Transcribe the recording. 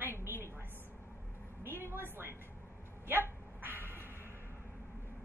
I'm meaningless. Meaningless lint. Yep.